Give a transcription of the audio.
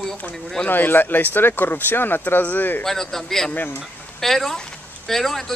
Con ninguno. Bueno, y la historia de corrupción atrás de... Bueno, también. También, ¿no? Pero entonces.